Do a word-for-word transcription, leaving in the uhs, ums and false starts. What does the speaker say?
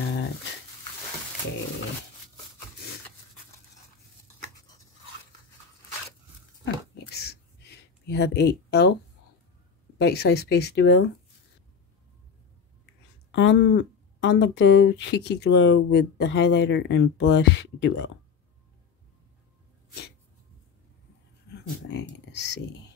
A, oh yes, we have a e l f Bite Size Face Duo. On, on the go Cheeky Glow with the highlighter and blush duo. All right, let's see.